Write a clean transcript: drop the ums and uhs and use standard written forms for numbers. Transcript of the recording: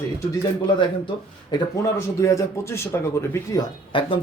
একটু ডিজাইনগুলো দেখেন তো, এটা 1500, 2000, 2500 টাকা করে বিক্রি হয় একদম।